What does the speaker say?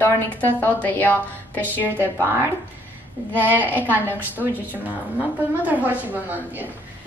Përdorni këtë, thotë, dhe jo peshqirët e bardhë dhe e kanë lënë kështu, gjë që më tërhoqi vëmendjen.